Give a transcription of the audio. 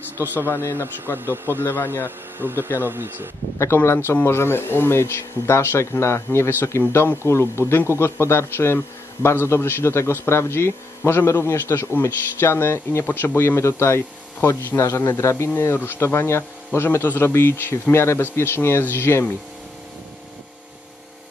Stosowany na przykład do podlewania lub do pianownicy. Taką lancą możemy umyć daszek na niewysokim domku lub budynku gospodarczym. Bardzo dobrze się do tego sprawdzi. Możemy również też umyć ściany i nie potrzebujemy tutaj wchodzić na żadne drabiny, rusztowania. Możemy to zrobić w miarę bezpiecznie z ziemi.